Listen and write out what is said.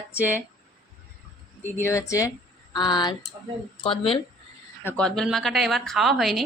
হচ্ছে দিদি রয়েছে, আর কদবেল মাখাটা এবার খাওয়া হয়নি।